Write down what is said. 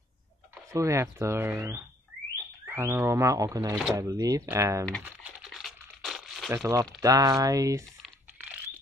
So we have the panorama organizer, I believe, and there's a lot of dice.